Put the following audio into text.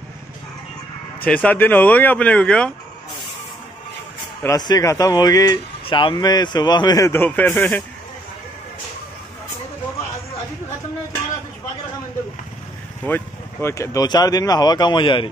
6-7 दिन हो गए अपने को, क्यों रस्सी खत्म हो गई, शाम में, सुबह में, दोपहर में। अभी भी खत्म नहीं, तुम्हारा तो छुपा के रखा मैंने। वो 2-4 दिन में हवा कम हो जा रही।